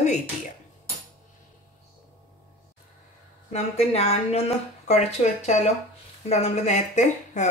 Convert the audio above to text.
Wait ചെയ്യാം. നമുക്ക് നാനൊന്ന് കുഴച്ച് വെച്ചാലോ? എന്താ, നമ്മൾ നേരത്തെ